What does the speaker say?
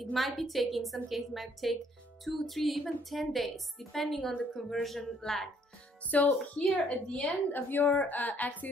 It might be taking, in some cases, it might take 2, 3, even 10 days, depending on the conversion lag. So here at the end of your